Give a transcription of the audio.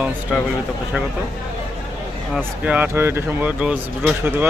Launch travel with আপনাদের স্বাগত। আজকে 18 ডিসেম্বর, রোজ বৃহস্পতিবার।